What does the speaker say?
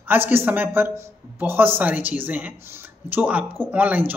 आज के समय पर बहुत सारी चीज़ें हैं जो आपको ऑनलाइन जॉब।